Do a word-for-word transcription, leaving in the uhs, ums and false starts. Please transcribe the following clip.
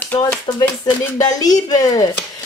Sollst du wissen in der Liebe.